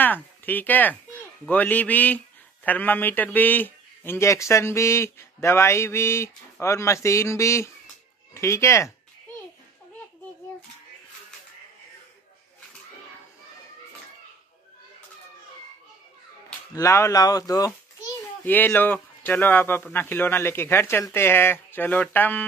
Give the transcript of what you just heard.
ठीक है, गोली भी, थर्मामीटर भी, इंजेक्शन भी, दवाई भी और मशीन भी, ठीक है। लाओ लाओ दो, ये लो। चलो आप अपना खिलौना लेके घर चलते हैं। चलो टम।